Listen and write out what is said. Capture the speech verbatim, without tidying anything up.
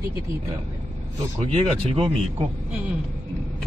이렇게 돼 있더라고요. 또 거기에가 즐거움이 있고. 예, 예. 음,